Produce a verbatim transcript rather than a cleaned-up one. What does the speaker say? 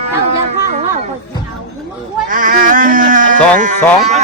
เจ้าอย่าพาว่าคนสิเอา สองสอง